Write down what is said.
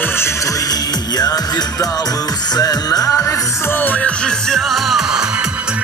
Очі твої я віддав би все, навіть своє життя.